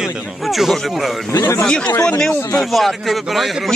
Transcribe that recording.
Ну чого неправильно? Ніхто не вбивати.